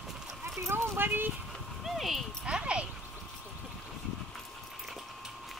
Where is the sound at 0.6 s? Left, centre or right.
Right.